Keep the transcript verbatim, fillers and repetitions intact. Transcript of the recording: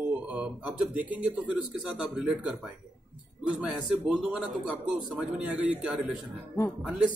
आप जब देखेंगे तो फिर उसके साथ आप रिलेट कर पाएंगे, because मैं ऐसे बोल दूंगा ना तो आपको समझ में नहीं आएगा ये क्या रिलेशन है, अनलेस।